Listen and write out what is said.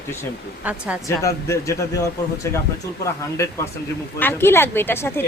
Shampoo. আচ্ছা আচ্ছা। যেটা দেওয়ার পর হচ্ছে কি আপনার চুল পড়া 100% রিমুভ হয়ে যাবে। আর কি লাগবে এটার সাথে?